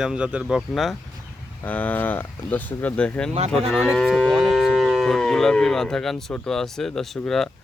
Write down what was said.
জাতের বকনা। দর্শকরা দেখেন, ঠোঁট গোলাপি, মাথা কান ছোট আছে। দর্শকরা।